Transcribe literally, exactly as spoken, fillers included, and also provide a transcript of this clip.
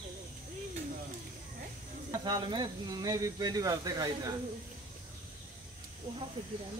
साल में मैं भी पहली बार देखा इतना। वहाँ से गिरा।